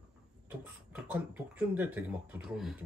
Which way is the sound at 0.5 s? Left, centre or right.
Centre.